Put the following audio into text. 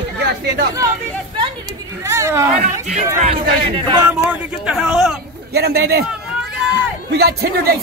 You gotta stand up. Come on, Morgan, get the hell up. Get him, baby. We got Tinder dates.